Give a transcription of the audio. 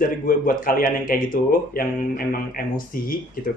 Dari gue buat kalian yang kayak gitu, yang emang emosi gitu.